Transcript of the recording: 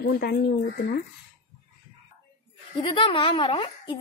தண்ணி ஊற்றுனா. இதுதான் மாமரம். இது.